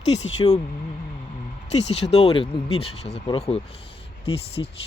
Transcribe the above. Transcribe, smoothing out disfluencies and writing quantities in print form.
1000 доларів, ну, більше, зараз я порахую. Тисяч.